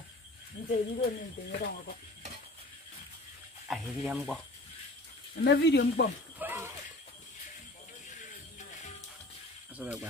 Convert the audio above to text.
Nte edido mi nte enye ọdọñ ọkọ. Ai, video mkpọ. Eme video mkpọ.